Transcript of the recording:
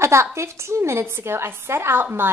About 15 minutes ago, I set out my